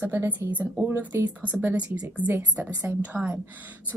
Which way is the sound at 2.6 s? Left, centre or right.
Right.